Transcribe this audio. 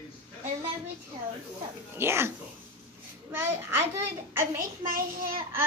And let me tell you something. Yeah. I make my hair.